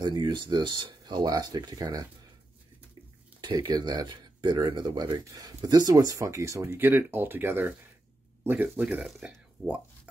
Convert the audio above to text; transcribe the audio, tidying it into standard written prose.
And then use this elastic to kind of take in that bitter end of the webbing. But this is what's funky. So when you get it all together, look at that. What?